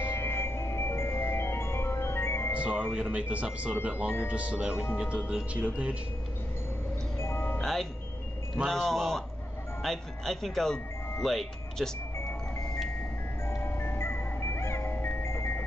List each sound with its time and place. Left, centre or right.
0.0 s music: left
2.9 s speech: centre
7.2 s music: left
7.6 s speech: centre
13.5 s music: left